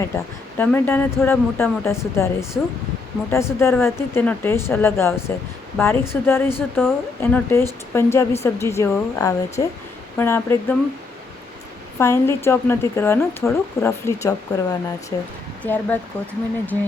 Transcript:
ટમેટાને થોડા મોટા મોટા સુધારીશું. મોટા સુધારવાથી તેનો ટેસ્ટ અલગ આવશે. બારીક સુધારીશું તો એનો ટેસ્ટ પંજાબી સબ્જી જેવો આવે છે, પણ આપણે એકદમ ફાઇનલી ચોપ નથી કરવાનો, થોડુંક રફલી ચોપ કરવાના છે. ત્યારબાદ કોથમીરને ઝીણી.